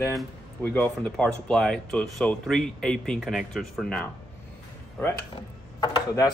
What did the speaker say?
Then we go from the power supply to, so 3 8-pin connectors for now. All right, so that's